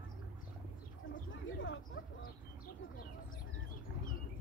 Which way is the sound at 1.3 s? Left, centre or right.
Left.